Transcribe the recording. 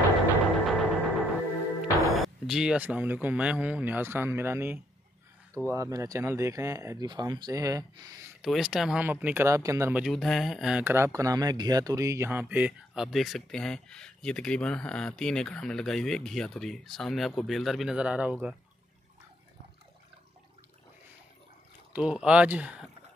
जी अस्सलाम वालेकुम, मैं हूं नियाज़ खान मिरानी। तो आप मेरा चैनल देख रहे हैं एग्री फार्म से है। तो इस टाइम हम अपनी कराब के अंदर मौजूद हैं। कराब का नाम है घिया तुरी। यहाँ पे आप देख सकते हैं ये तकरीबन 3 एकड़ हमने लगाई हुई है घिया तुरी। सामने आपको बेलदार भी नज़र आ रहा होगा। तो आज